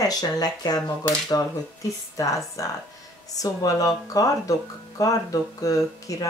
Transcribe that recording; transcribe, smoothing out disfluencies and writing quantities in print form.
Teljesen le kell magaddal, hogy tisztázzál. Szóval a kardok király.